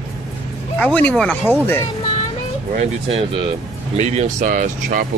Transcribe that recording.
I wouldn't even want to hold it. Orangutan is a medium-sized tropical.